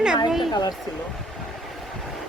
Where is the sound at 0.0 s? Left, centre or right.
Centre.